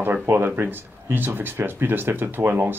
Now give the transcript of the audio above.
Pollard that brings heaps of experience. Pieter-Steph du Toit.